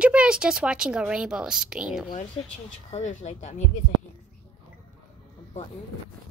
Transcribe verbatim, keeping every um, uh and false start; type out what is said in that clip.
Ginger Bear is just watching a rainbow screen. Wait, why does it change colors like that? Maybe it's a hint. A button.